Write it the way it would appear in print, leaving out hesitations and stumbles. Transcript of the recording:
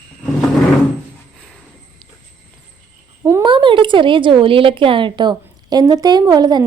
ഉമ്മാമ്മയുടെ ചെറിയ ജോലിയിലൊക്കെയാണ് കേട്ടോ. എന്നത്തെയും പോലെ തന്നെ.